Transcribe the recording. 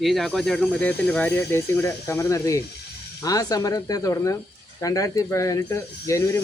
ഈ ചാക്കോച്ചേട്ടനും അദ്ദേഹത്തിന്റെ ഭാര്യ ഡേസിയും കൂടെ സമരം നടത്തുകയും ആ സമരത്തെ തുടർന്ന് 2018 ജനുവരി.